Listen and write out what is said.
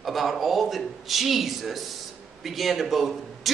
about all that Jesus began to both